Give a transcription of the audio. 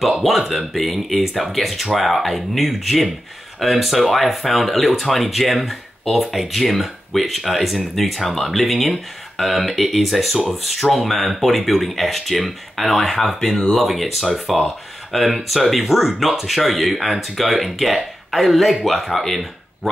But one of them being is that we get to try out a new gym. So I have found a little tiny gem of a gym which is in the new town that I'm living in. It is a sort of strongman bodybuilding-esque gym, and I have been loving it so far. So it'd be rude not to show you and to go and get a leg workout in.